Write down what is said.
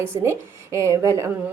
ആയുസിന്.